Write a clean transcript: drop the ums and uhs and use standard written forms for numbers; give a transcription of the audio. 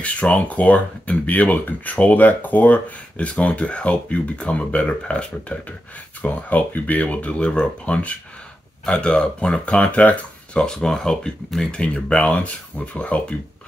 A strong core, and be able to control that core is going to help you become a better pass protector. It's going to help you be able to deliver a punch at the point of contact. It's also going to help you maintain your balance, which will help you